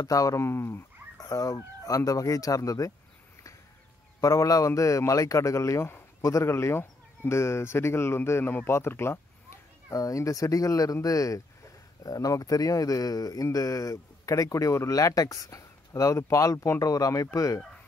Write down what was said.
தாவரம் அந்த வகையை சார்ந்தது. பரவலாக வந்து மலைக்காடுகள்லையும் புதர்கள்லையும் இந்த செடிகள் வந்து நம்ம பார்த்துருக்கலாம். இந்த செடிகள்ல இருந்து நமக்கு தெரியும், இது இந்த கிடைக்கக்கூடிய ஒரு லேட்டக்ஸ், அதாவது பால் போன்ற ஒரு அமைப்பு.